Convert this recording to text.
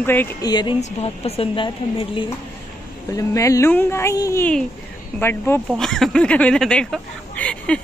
उनको एक इयररिंग्स बहुत पसंद आया था मेरे लिए, बोले मैं लूँगा ही ये, बट वो बहुत इधर देखो।